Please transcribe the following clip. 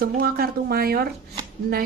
Semua kartu mayor. Nah,